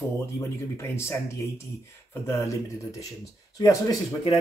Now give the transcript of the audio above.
40 when you're going to be paying 70, 80 for the limited editions. So yeah, so this is wicked.